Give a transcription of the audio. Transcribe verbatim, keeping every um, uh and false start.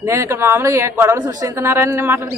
నేను ఇక్కడ మామూలుగా ఏ గొడవలు సృష్టిస్తున్నారని నేను మాట్లాడుతున్నాను.